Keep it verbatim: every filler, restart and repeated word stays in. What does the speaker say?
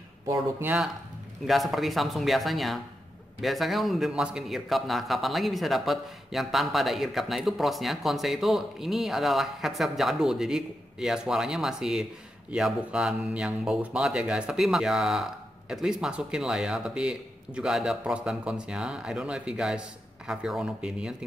Produknya nggak seperti Samsung biasanya. Biasanya kan udah masukin ear cup. Nah, kapan lagi bisa dapat yang tanpa ada ear cup? Nah, itu prosnya. Consnya itu ini adalah headset jadul. Jadi ya suaranya masih ya bukan yang bagus banget ya, guys. Tapi ya at least masukin lah ya. Tapi juga ada pros dan consnya. I don't know if you guys have your own opinion.